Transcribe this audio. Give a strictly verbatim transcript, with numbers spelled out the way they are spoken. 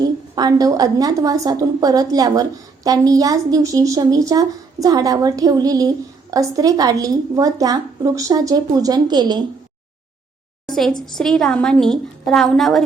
पांडव अज्ञातवासातून परतल्यावर त्यांनी याच दिवशी शमीच्या झाडावर ठेवलेली अस्त्रे काढली व त्या वृक्षाचे पूजन केले. तसेच श्रीरामांनी रावणावर.